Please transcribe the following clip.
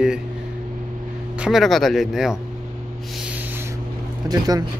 카메라가 달려 있네요. 어쨌든.